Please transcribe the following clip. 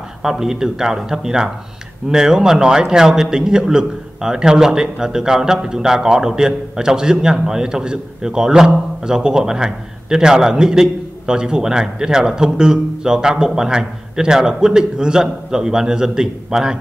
Pháp lý từ cao đến thấp như nào. Nếu mà nói theo cái tính hiệu lực theo luật ấy, là từ cao đến thấp thì chúng ta có đầu tiên ở trong xây dựng nhá, nói đến trong xây dựng thì có luật do Quốc hội ban hành, tiếp theo là nghị định do Chính phủ ban hành, tiếp theo là thông tư do các bộ ban hành, tiếp theo là quyết định hướng dẫn do Ủy ban nhân dân tỉnh ban hành.